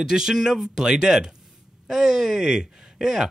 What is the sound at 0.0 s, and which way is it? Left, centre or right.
Speech, centre.